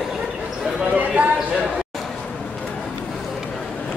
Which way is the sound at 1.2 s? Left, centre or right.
Right.